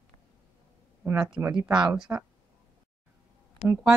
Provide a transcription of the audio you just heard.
Un attimo di pausa. Un quadro.